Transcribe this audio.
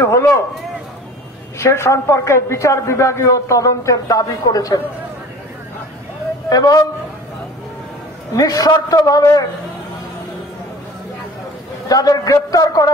হলো সে সম্পর্কে বিচার বিভাগীয় তদন্তের দাবি করেছেন এবং নিঃশর্তভাবে যাদের গ্রেপ্তার করা।